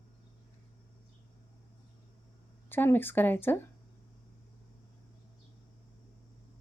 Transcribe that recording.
छान मिक्स करायचं.